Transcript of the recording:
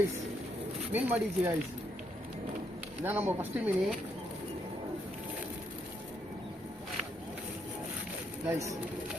மீன் மாட்டிச்சு guys. இதான் நம்ம first மீன் guys.